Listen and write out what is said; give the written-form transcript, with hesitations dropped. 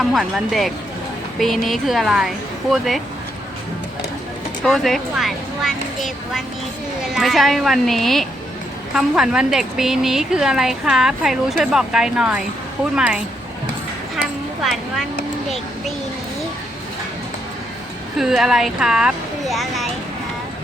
ำขวัญวันเด็ก ปีนี้คืออะไร พูดสิ พูดสิ ขวัญวันเด็กวันนี้คืออะไร ไม่ใช่วันนี้คำขวัญวันเด็กปีนี้คืออะไรครับ ใครรู้ช่วยบอกไกลหน่อย พูดใหม่ คำขวัญวันเด็กปีนี้ คืออะไรครับ คืออะไรคะ